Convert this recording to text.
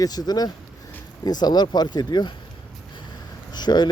Geçidine insanlar park ediyor. Şöyle.